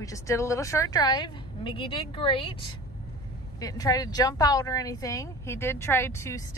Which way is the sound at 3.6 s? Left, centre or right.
Centre.